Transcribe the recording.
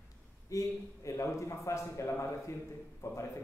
Y en la última fase, que es la más reciente, pues parece